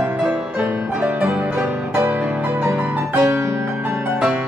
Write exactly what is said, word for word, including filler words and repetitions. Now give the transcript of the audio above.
(no speech)